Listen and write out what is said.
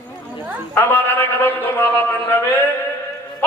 আমার আরেক বন্ধু মা বাবার নামে।